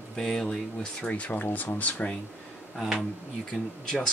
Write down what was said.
Barely with 3 throttles on screen. You can just